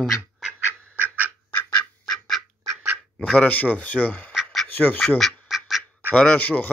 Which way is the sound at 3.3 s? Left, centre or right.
Centre.